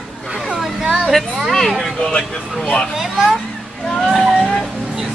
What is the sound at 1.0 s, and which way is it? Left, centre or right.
Speech, centre.